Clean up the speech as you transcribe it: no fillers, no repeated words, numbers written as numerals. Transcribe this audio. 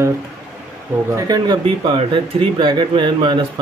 होगा। सेकंड का B part है 3 ब्रैकेट में n - 5।